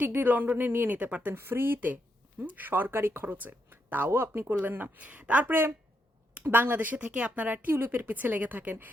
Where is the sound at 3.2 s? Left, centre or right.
Right.